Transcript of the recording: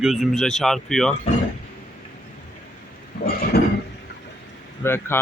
Gözümüze çarpıyor. Ve